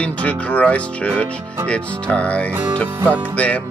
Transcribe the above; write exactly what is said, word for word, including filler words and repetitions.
To Christchurch, it's time to fuck them.